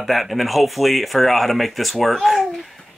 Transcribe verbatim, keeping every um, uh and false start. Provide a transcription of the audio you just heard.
That, and then hopefully figure out how to make this work.